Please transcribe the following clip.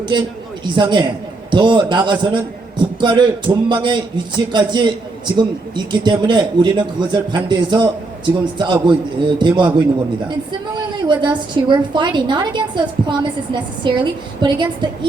깨는 것 이상의 더 나아가서는 국가를 존망의 위치까지 지금 있기 때문에 우리는 그것을 반대해서 지금 싸우고 데모하고 있는 겁니다. And similarly with us too, we're fighting not against those promises necessarily, but against the